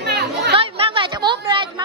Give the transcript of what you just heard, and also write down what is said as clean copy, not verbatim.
Thôi mang về cho bố, đưa đây.